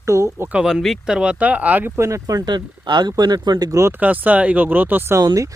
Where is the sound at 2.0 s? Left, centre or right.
Right.